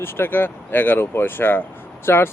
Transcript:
টাকা 11 পয়সা। চার্জ।